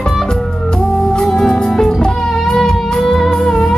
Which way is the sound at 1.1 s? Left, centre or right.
Centre.